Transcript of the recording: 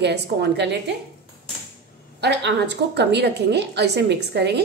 Gas को on कर लेते हैं और आंच को कम ही रखेंगे और इसे मिक्स करेंगे।